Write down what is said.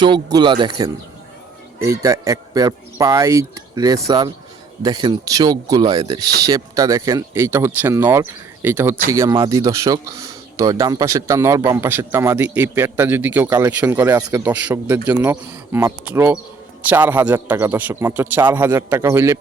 চোখগুলা দেখেন, এইটা এক pair pint racer. দেখেন চোখগুলা, এদের শেপটা দেখেন। এইটা হচ্ছে নর, এইটা হচ্ছে গিয়ে মাদি দর্শক। তো ডান পাশেরটা নর, বাম পাশেরটা মাদি। এই পেয়ারটা যদি কেউ কালেকশন করে আজকে দর্শকদের জন্য মাত্র 4000 টাকা দর্শক, মাত্র 4000 টাকা হইলে।